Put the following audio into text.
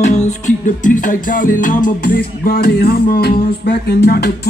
Keep the peace like Dalai Lama, big body Hummers. Backing out the.